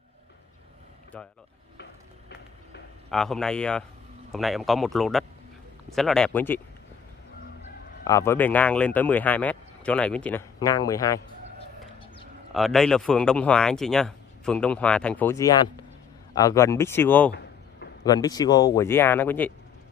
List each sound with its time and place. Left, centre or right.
1.1 s speech: centre
1.8 s a sound: left
3.1 s speech: centre
8.0 s speech: centre
12.5 s speech: centre